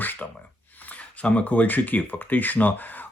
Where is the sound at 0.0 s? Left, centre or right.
Left.